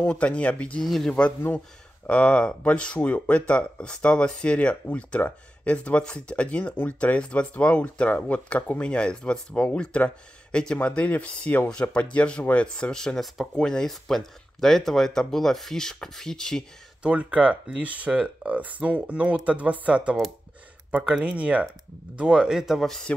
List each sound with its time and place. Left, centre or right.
0.1 s speech: left
0.8 s speech: centre
2.0 s speech: left
8.8 s speech: left
11.0 s speech: left; by 16.6 s centre
17.0 s speech: right